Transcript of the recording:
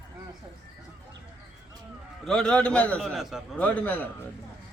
Road మీద sir, road మీద.